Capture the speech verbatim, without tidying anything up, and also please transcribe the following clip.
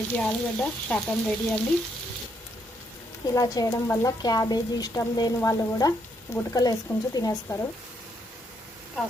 ఆలుగడ్డ శాకం రెడీ అండి. ఇలా చేయడం వల్ల క్యాబేజీ ఇష్టం లేని వాళ్ళు కూడా గుటకలు వేసుకుంటూ తినేస్తారు.